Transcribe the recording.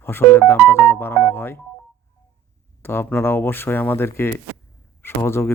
ফসলের দামটা যেন বাড়ানো হয়। তো আপনারা অবশ্যই আমাদেরকে সহযোগিতা।